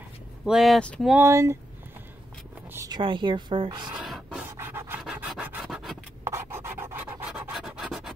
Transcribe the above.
Last one. Let's try here first.